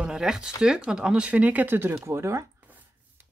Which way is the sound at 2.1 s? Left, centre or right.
Right.